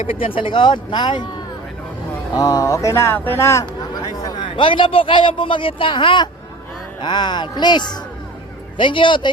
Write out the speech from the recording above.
Ipit dyan sa likod, Nay. Oh, okay na, okay na. Huwag na po kayong pumagitna, ha? Ah, please. Thank you. Thank